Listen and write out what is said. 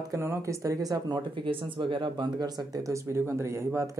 करने वाला हूँ किस तरीके से आप नोटिफिकेशंस वगैरह बंद कर सकते हैं। तो इस वीडियो के अंदर यही बात।